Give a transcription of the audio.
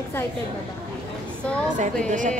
Excited na ba? So Excited na siya.